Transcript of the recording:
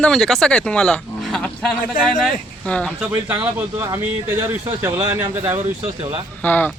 म्हणजे कसं काय तुम्हाला? आजचा आनंद काय नाही, आमचा बैल चांगला बोलतो, आम्ही त्याच्यावर विश्वास ठेवला आणि आमच्या ड्रायव्हर विश्वास ठेवला.